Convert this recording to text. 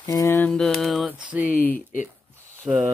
And let's see, it's